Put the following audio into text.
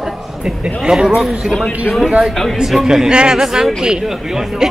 Top of the rock, see the monkey, see the guy. It's okay. I have a monkey.